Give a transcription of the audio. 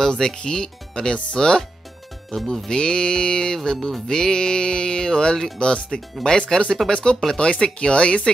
Vamos aqui, olha só. Vamos ver, vamos ver. Olha, nossa, o mais caro sempre é mais completo. Ó, esse aqui, ó. Esse